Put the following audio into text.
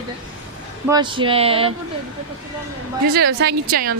Boş ver. Buradaydı, pek hatırlamıyorum. Güzel, sen gideceksin yalnız.